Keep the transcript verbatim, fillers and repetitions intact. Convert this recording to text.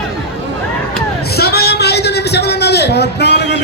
సమయం ఐదు నిమిషములున్నది. పద్నాలుగు.